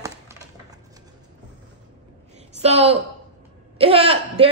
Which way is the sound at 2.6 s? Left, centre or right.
Right.